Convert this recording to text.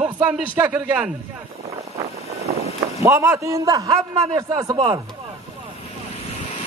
95 ga kirgan. Momatiyinda hamma narsasi bor.